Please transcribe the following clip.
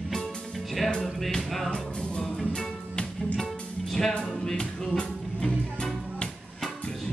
Telling me how, telling me cool. 'Cause